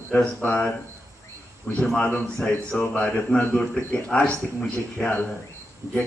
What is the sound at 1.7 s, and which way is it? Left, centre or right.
A man's voice, centre.